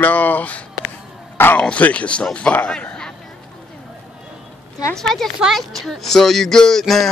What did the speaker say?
Off. I don't think it's no fire. That's why the fire. So you good now?